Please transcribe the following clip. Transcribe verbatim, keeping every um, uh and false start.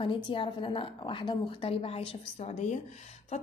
قناتي يعرف ان أنا واحدة مغتربه عايشه في السعودية.